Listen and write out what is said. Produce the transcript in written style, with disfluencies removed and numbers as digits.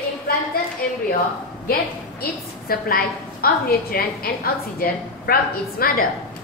Implanted embryo gets its supply of nutrient and oxygen from its mother.